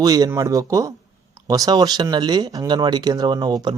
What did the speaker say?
ಏನು ಮಾಡಬೇಕು, ಹೊಸ ವರ್ಷನ್ನಲ್ಲಿ ಅಂಗನವಾಡಿ ಕೇಂದ್ರವನ್ನು ಓಪನ್.